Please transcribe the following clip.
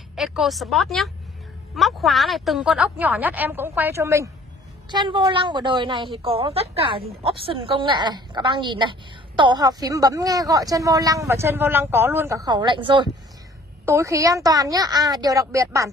EcoSport nhá. Móc khóa này, từng con ốc nhỏ nhất em cũng quay cho mình. Trên vô lăng của đời này thì có tất cả option công nghệ này, các bác nhìn này. Tổ hợp phím bấm nghe gọi trên vô lăng và trên vô lăng có luôn cả khẩu lệnh rồi. Túi khí an toàn nhá. À, điều đặc biệt bản.